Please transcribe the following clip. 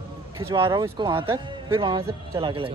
खिंचवा रहा हूँ इसको वहाँ तक, फिर वहाँ से चला के लाएंगे।